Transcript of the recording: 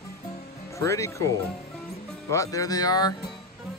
Pretty cool. But there they are.